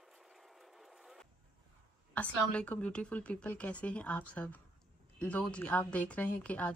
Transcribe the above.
अस्सलाम वालेकुम beautiful people, कैसे हैं आप सब? लो जी, आप देख रहे हैं कि आज।